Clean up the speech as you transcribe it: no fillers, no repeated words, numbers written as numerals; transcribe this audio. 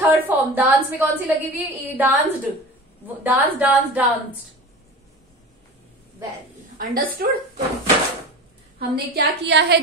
Third form dance में कौन सी लगी हुई है? Danced, dance, dance, danced. Well understood. तो हमने क्या किया है?